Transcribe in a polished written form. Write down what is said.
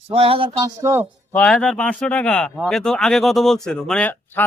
6500। 6500 টাকা। আগে কত বলছিল? মানে।